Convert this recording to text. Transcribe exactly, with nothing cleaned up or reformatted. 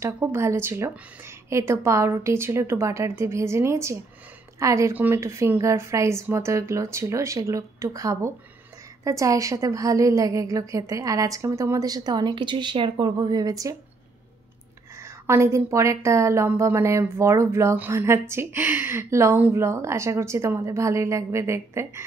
খুব ভালো ছিল। এই তো পাউরুটি ছিল, একটু বাটার দিয়ে ভেজে নিয়েছি, আর এরকম একটু ফিঙ্গার ফ্রাইজ মতো এগুলো ছিল, সেগুলো একটু খাবো। তা চায়ের সাথে ভালোই লাগে এগুলো খেতে। আর আজকে আমি তোমাদের সাথে অনেক কিছুই শেয়ার করব ভেবেছি। অনেকদিন পরে একটা লম্বা মানে বড় ব্লগ বানাচ্ছি, লং ব্লগ। আশা করছি তোমাদের ভালোই লাগবে দেখতে।